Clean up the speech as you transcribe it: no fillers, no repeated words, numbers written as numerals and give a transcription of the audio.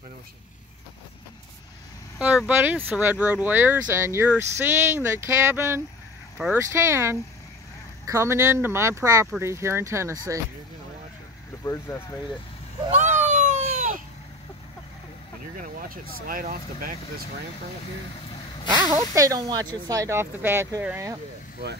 Hello everybody, it's the Red Road Warriors, and you're seeing the cabin firsthand coming into my property here in Tennessee. You're gonna watch it. The bird's nest made it. Oh! And you're gonna watch it slide off the back of this ramp right here? I hope they don't watch it slide off the back of the ramp. What?